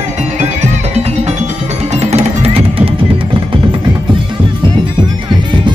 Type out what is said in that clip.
(no speech)